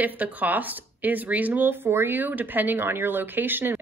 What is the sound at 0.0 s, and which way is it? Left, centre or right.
Speech, right.